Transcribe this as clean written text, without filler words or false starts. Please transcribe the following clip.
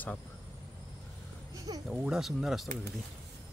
साप एवढा सुंदर असतो का कधी.